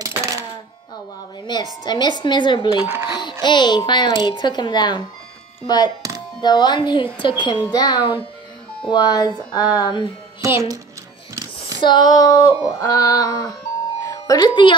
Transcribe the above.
Oh wow, I missed. I missed miserably. Hey, finally took him down. But the one who took him down was him. So, where did the